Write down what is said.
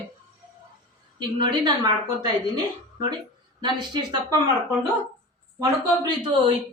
ಈಗ ನೋಡಿ, ನಾನು ಮಾಡ್ಕೊತಾ ಇದ್ದೀನಿ. ನೋಡಿ, ನಾನು ಇಷ್ಟಿಷ್ಟು ದಪ್ಪ ಮಾಡಿಕೊಂಡು ಒಣಕೊಬ್ಬರಿದು.